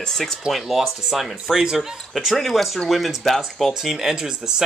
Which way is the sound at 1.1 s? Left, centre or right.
Centre.